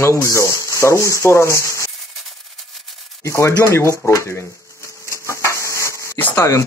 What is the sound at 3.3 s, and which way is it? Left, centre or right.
Speech, left.